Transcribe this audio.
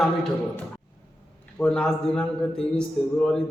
आम्ही ठरवतो. पण आज दिनांक 23 फेब्रुवारी.